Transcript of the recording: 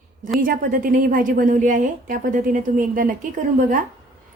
मी ज्या पद्धतीने ही भाजी बनवली आहे त्या पद्धतीने तुम्ही एकदा नक्की करून बघा.